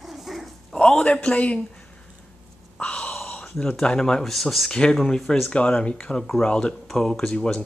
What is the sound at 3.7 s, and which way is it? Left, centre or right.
Speech, centre.